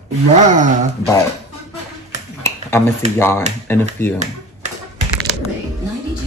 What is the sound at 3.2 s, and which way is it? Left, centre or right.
Speech, centre.